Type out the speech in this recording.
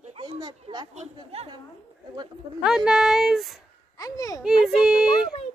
But then that black one's going to become. Oh, nice. Easy.